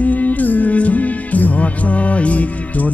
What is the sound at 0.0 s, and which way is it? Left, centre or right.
Music, left.